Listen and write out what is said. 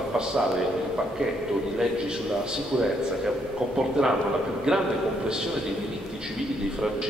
Passare il pacchetto di leggi sulla sicurezza che comporteranno la più grande compressione dei diritti civili dei francesi.